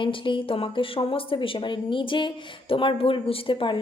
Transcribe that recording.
তোমাকে সমস্ত বিষয়, মানে নিজে তোমার ভুল বুঝতে পারলে।